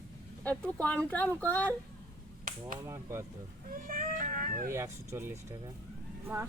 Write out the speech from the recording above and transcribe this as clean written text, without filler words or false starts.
একটু কম টম কর। কম আর কত, ওই 140 টাকা। মা।